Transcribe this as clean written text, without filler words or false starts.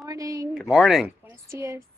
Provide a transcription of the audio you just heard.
Morning. Good morning. Buenos dias.